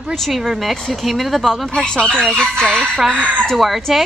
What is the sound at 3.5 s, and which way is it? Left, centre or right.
Speech, centre.